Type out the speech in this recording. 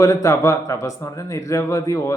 അതുപോലെ തപസ് എന്ന് പറഞ്ഞാൽ നിരവധി.